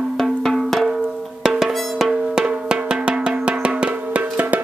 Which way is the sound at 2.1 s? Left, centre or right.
Centre.